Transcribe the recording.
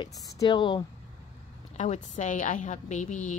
It's still, I would say I have maybe